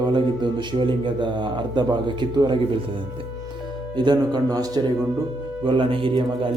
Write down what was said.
ಒಳಗಿದ್ದ ಒಂದು ಶಿವಲಿಂಗದ ಅರ್ಧ ಭಾಗ ಕಿತ್ತು ಹೊರಗೆ ಬೀಳ್ತದಂತೆ. ಇದನ್ನು ಕಂಡು ಆಶ್ಚರ್ಯಗೊಂಡು ಗೊಲ್ಲನ ಹಿರಿಯ ಮಗ.